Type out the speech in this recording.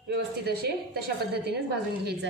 व्यवस्थित असे तशा पद्धतीनेच भाजून घ्यायचं.